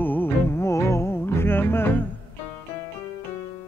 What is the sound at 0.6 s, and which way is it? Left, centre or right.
Music, left.